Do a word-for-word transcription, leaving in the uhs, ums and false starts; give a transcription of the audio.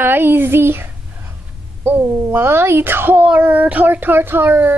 Easy. Lighter, tar, tar, tar.